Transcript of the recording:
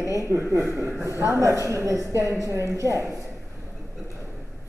How much he was going to inject.